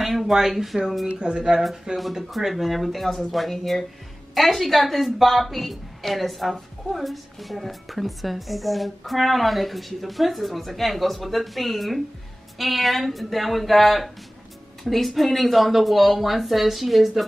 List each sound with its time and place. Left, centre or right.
0.4 s speech: centre
1.2 s speech: right
2.3 s a woman's voice: centre
3.5 s a woman's voice: centre